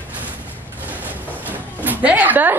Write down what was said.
Damn.